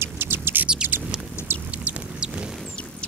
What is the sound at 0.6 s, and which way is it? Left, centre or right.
Rodents, centre.